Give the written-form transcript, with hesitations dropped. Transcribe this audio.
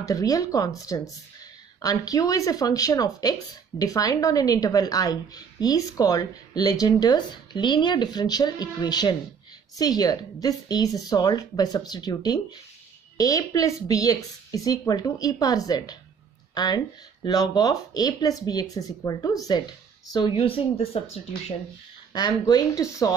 The real constants, and q is a function of x defined on an interval I, is called Legendre's linear differential equation. See here, this is solved by substituting a plus bx is equal to e power z and log of a plus bx is equal to z. So using this substitution, I am going to solve.